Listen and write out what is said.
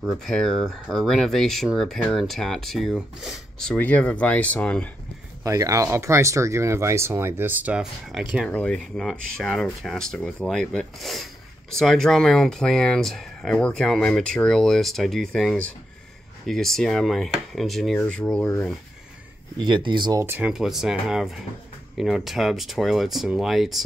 Repair, or renovation, repair, and tattoo. So we give advice on, like, I'll probably start giving advice on like this stuff. I can't really not shadow cast it with light, but so I draw my own plans. I work out my material list. I do things. You can see I have my engineer's ruler, and you get these little templates that have, you know, tubs, toilets, and lights.